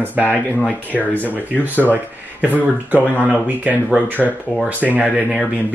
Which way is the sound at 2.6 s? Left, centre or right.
Right.